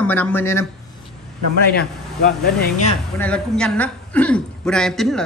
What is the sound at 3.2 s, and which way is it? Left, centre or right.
A woman's voice, centre.